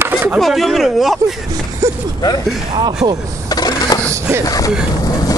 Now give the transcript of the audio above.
I'm gonna do it. Walk. Ready? Oh. Shit.